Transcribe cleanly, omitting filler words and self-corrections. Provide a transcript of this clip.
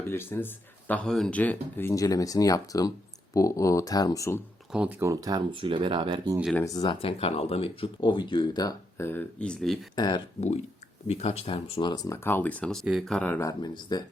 Bilirsiniz. Daha önce incelemesini yaptığım bu termosun, Contigo'nun termosuyla beraber bir incelemesi zaten kanalda mevcut. O videoyu da izleyip eğer bu birkaç termosun arasında kaldıysanız karar vermenizde